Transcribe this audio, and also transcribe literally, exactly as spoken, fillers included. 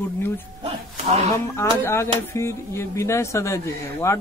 Good news. और हम आज आ गए फिर ये विनय सदय जी है, वार्ड।